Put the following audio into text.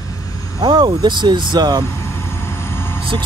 Oh, this is